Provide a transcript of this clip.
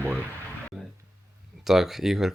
Так, Ігор.